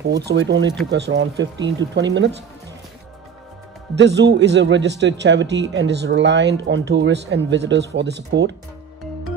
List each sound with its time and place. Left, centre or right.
0.0 s a man's voice: right
3.9 s a man's voice: right